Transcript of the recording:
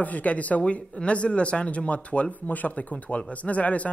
إيش قاعد يسوي، نزل له CyanogenMod 12، مو شرط يكون 12 S، نزل عليه.